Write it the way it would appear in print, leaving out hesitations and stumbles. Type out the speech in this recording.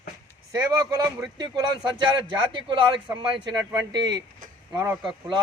సేవా కులం, వృత్తి కులం, సంచార జాతి కులాలకు సంబంధించినటువంటి మన యొక్క కుల.